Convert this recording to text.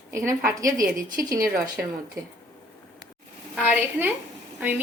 এখানে ফাটিয়ে দিয়ে দিচ্ছি চিনির রসের মধ্যে। আর এখানে আমি